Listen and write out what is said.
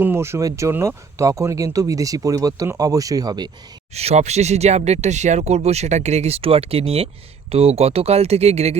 মরশুমের জন্য, তখন কিন্তু বিদেশি পরিবর্তন অবশ্যই হবে। সবশেষে যে আপডেটটা শেয়ার করব সেটা গ্রেগ স্টুয়ার্টকে নিয়ে। তো গতকাল থেকে গ্রেগ